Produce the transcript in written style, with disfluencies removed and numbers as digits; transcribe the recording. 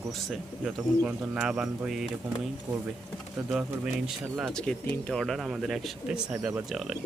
করছে, যতক্ষণ পর্যন্ত না বানবো এইরকমই করবে। তো দোয়া করবেন ইনশাল্লাহ। আজকে 3টা অর্ডার আমাদের একসাথে সায়দাবাদ যাওয়া লাগবে।